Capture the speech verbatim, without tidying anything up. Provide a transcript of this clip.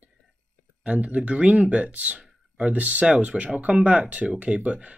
And the green bits are the cells, which I'll come back to, okay, but